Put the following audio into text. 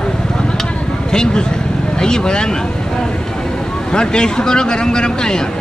Thank you sir. आइए पधारना, थोड़ा test करो गरम गरम का यहाँ।